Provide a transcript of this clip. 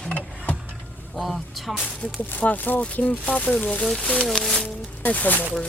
와, 참. 배고파서 김밥을 먹을게요. 해서 먹을래.